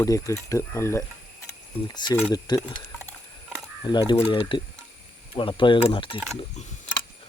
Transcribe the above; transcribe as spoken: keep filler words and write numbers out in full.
പൊടിയൊക്കെ ഇട്ട് നല്ല മിക്സ് ചെയ്തിട്ട് നല്ല അടിപൊളിയായിട്ട് വളപ്രയോഗം നടത്തിയിട്ടുണ്ട്.